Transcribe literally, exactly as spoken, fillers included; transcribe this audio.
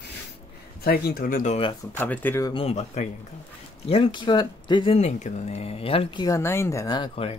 最近撮る動画、その食べてるもんばっかりやんか。やる気は出てんねんけどね、やる気がないんだよな、これ。